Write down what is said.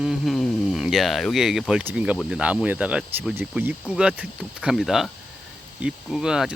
야, 요게 이게 벌집인가 본데 나무에다가 집을 짓고 입구가 독특합니다. 입구가 아주.